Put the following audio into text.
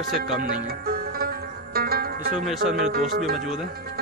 से कम नहीं है। इस वक्त मेरे साथ मेरे दोस्त भी मौजूद हैं।